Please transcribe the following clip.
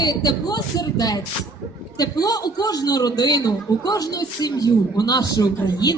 Тепло сердець, тепло у кожну родину, у кожну сім'ю, у нашу Україну.